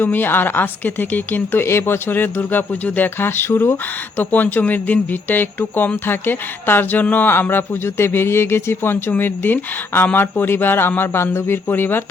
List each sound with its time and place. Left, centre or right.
0.0 s speech: left
1.6 s speech: left